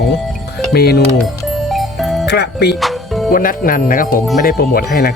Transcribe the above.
เมนู กะปิวนัทนันนะครับผมไม่ได้โปรโมทให้นะ